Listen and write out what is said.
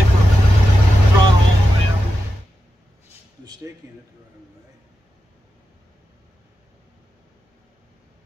Throttle all the way up. The stick in it the right way.